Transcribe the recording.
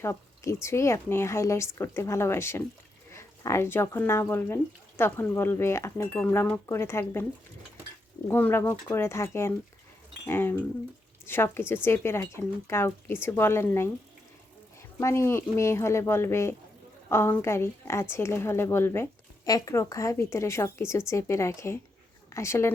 সব কিছুই আপনি হাইলাইটস করতে ভালোবাসেন। আর যখন না বলবেন তখন বলবে আপনি গোমড়া মুখ করে থাকবেন, গোমড়া মুখ করে থাকেন, সব কিছু চেপে রাখেন, কাউ কিছু বলেন নাই। মানে মেয়ে হলে বলবে অহংকারী, আর ছেলে হলে বলবে একরোখা, ভিতরে সব কিছু চেপে রাখে। আসলে।